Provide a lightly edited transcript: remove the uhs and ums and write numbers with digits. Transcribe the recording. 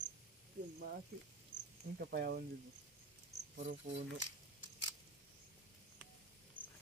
Yung masi. Yung kapayawan dito. Puro puno.